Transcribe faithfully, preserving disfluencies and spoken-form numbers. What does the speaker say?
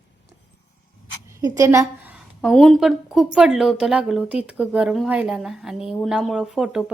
इथे ना ऊन पण खूप पडलं होतं, लागलं होतं इतकं गरम व्हायला ना आणि उन्हामुळं फोटो पण.